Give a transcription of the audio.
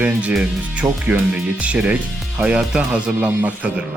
Öğrencilerimiz çok yönlü yetişerek hayata hazırlanmaktadırlar.